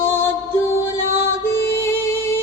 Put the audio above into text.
শব্দ লাগে।